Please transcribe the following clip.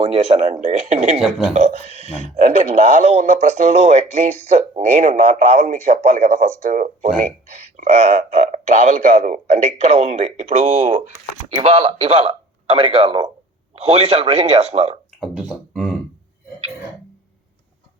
Phone చేశానండి నేను. చెప్పు నాన్న. అంటే నాలో ఉన్న ప్రశ్నలు అట్లీస్ట్ నేను నా ట్రావెల్ మీకు చెప్పాలి కదా ఫస్ట్. పోనీ ట్రావెల్ కాదు, అంటే ఇక్కడ ఉంది ఇప్పుడు ఇవాళ అమెరికాలో హోలీ సెలబ్రేషన్ చేస్తున్నారు. అద్భుతం.